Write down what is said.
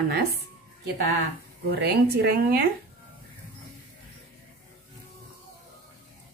Panas, kita goreng cirengnya.